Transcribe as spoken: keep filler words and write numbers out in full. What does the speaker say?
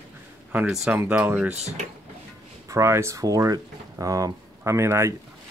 Hundred some dollars price for it. Um, I mean, I.